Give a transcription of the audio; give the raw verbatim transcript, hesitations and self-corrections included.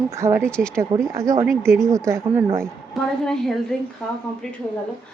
খাবারই চেষ্টা করি। আগে অনেক দেরি হতো, এখন আর নয়। আমার এখানে হেলথ ড্রিঙ্ক খাওয়া কমপ্লিট হয়ে গেল।